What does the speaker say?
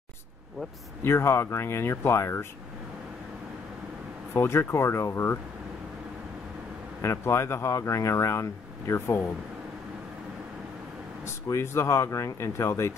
Whoops. Your hog ring and your pliers. Fold your cord over and apply the hog ring around your fold. Squeeze the hog ring until they